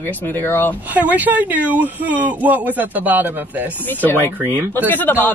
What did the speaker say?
Your smoothie, girl. I wish I knew what was at the bottom of this. Me too. The white cream? Let's get to the bottom.